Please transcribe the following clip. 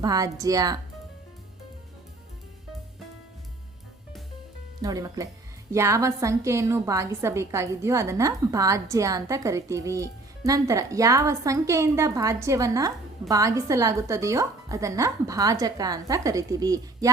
ಭಾಜ್ಯ. ನೋಡಿ ಮಕ್ಕಳೇ, ಯಾವ ಸಂಖ್ಯೆಯನ್ನು ಭಾಗಿಸಬೇಕಾಗಿದೆಯೋ ಅದನ್ನ ಭಾಜ್ಯ ಅಂತ ಕರಿತೀವಿ. ನಂತರ ಯಾವ ಸಂಖ್ಯೆಯಿಂದ ಭಾಜ್ಯವನ್ನ ಭಾಗಿಸಲಾಗುತ್ತದೆಯೋ ಅದನ್ನ ಭಾಜಕ ಅಂತ ಕರಿತೀವಿ.